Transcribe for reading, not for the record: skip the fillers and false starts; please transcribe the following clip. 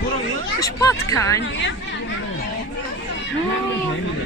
Kis patkány.